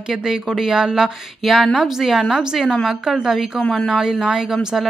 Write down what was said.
பாக்கியத்தை கொடு யா அல்லாஹ். யா நப்ஸ் யா நப்ஸ் என மக்கள் தவிக்கும் அந்நாளில் நாயகம்.